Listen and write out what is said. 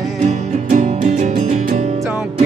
Don't be.